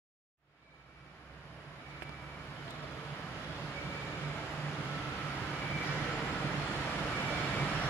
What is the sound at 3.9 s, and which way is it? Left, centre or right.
Vehicle, left.